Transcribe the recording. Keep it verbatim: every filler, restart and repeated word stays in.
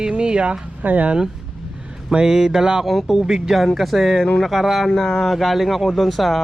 Mia. Ayan. May dala akong tubig dyan kasi nung nakaraan na galing ako doon sa